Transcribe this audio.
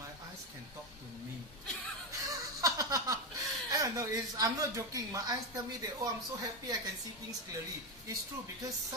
My eyes can talk to me. I don't know, I'm not joking. My eyes tell me that, oh, I'm so happy I can see things clearly. It's true because